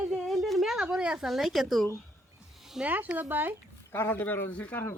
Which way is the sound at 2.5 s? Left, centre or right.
Centre.